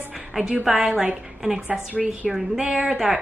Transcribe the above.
I do buy like an accessory here and there that